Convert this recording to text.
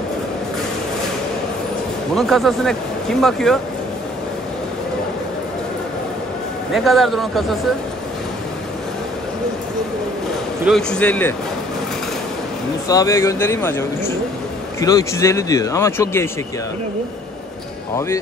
Bunun kasası ne? Kim bakıyor? Ne kadardır onun kasası? Kilo 350. Musa abiye göndereyim mi acaba? 300, kilo 350 diyor ama çok gevşek ya. Bu ne bu? Abi.